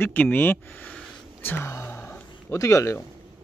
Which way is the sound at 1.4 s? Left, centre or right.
Left.